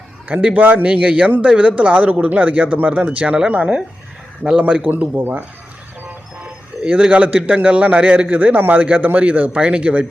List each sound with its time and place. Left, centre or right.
0.5 s a man's voice: right
4.7 s a man's voice: right
5.1 s speech: right
6.4 s music: right
7.1 s speech: right
8.3 s a man's voice: right
9.6 s speech: right